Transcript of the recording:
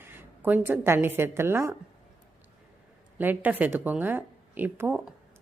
கொஞ்சம் தண்ணி சேர்த்துடலாம். லைட்டாக சேர்த்துக்கோங்க. இப்போது